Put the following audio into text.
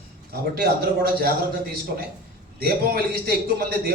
కాబట్టి అందరూ కూడా జాగ్రత్త తీసుకొని దీపం వెలిగిస్తే ఎక్కువ మంది.